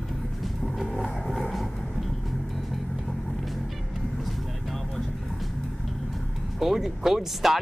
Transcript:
Cold Start.